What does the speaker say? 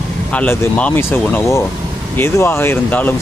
அல்லது மாமிச உணவோ எதுவாக இருந்தாலும்.